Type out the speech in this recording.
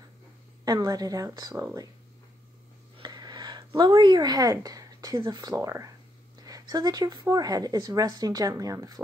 And let it out slowly. Lower your head to the floor so that your forehead is resting gently on the floor.